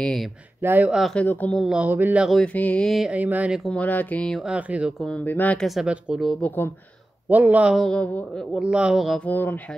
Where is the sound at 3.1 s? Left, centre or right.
Right.